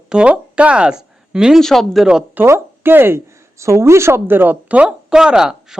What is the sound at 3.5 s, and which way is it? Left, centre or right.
A woman's voice, right.